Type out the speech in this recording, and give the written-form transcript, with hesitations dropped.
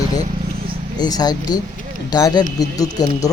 এই সাইডটি ডাইরেক্ট বিদ্যুৎ কেন্দ্র।